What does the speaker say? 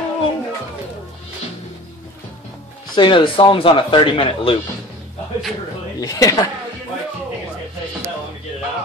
So you know the song's on a 30-minute loop. Oh, is it really? Yeah. Why, do you think it's gonna take that long to get it out?